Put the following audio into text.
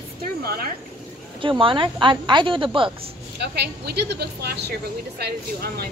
Through Monarch. Through Monarch? I do the books. Okay, we did the books last year, but we decided to do online.